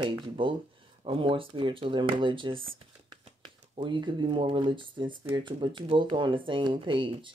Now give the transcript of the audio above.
Page. You both are more spiritual than religious. Or you could be more religious than spiritual, but you both are on the same page.